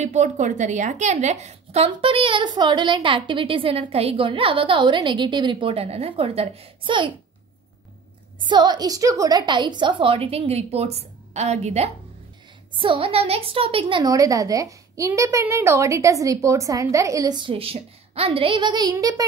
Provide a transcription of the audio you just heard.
Report ಕೊಡ್ತಾರೆ. ಯಾಕೆ ಅಂದರೆ ಕಂಪನಿ ಏನಾದ್ರು ಫ್ರಾಡುಲೆಂಟ್ ಆಕ್ಟಿವಿಟೀಸ್ ಏನಾದ್ರು ಕೈಗೊಂಡ್ರೆ ಅವಾಗ ಅವರೇ ನೆಗೆಟಿವ್ ರಿಪೋರ್ಟ್ ಅನ್ನೋದನ್ನ ಕೊಡ್ತಾರೆ. ಸೊ ಇಷ್ಟು ಕೂಡ types of auditing reports ಆಗಿದೆ. ಸೊ ನಾವು ನೆಕ್ಸ್ಟ್ ಟಾಪಿಕ್ನ ನೋಡೋದಾದರೆ independent auditors reports and their illustration. ಅಂದರೆ ಇವಾಗ ಇಂಡಿಪೆಂಡೆಂಟ್